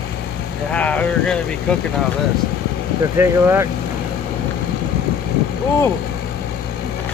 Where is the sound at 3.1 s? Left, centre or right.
Centre.